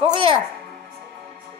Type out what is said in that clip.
Go over there.